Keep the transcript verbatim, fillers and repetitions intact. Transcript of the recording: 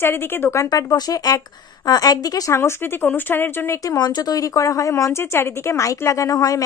চারিদিকে দোকানপাট বসে। এক একদিকে সাংস্কৃতিক অনুষ্ঠানের জন্য একটি মঞ্চ তৈরি করা হয়। মঞ্চের চারিদিকে মাইক লাগানো হয়।